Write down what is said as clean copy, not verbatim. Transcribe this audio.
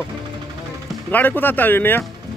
ଗାଡ଼ି କୋଥା ତା ଏନେ?